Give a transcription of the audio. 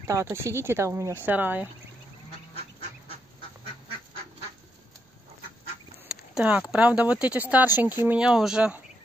А то сидите там у меня в сарае. Так, правда, вот эти старшенькие меня уже.